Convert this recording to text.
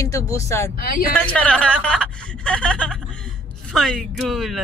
To Busan. Ayun. Charot. My gulay.